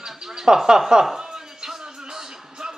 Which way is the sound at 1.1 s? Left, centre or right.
Right.